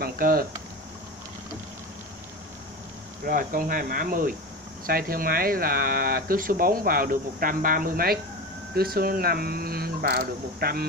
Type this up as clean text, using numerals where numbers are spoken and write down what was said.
Bằng cơ. Rồi con 2 mã 10 xoay theo máy là cước số 4 vào được 130 m, cước số 5 vào được.